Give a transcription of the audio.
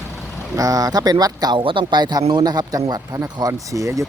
ถ้าเป็นวัดเก่าก็ต้องไปทางนู้นนะครับ จังหวัดพระนครศรีอยุ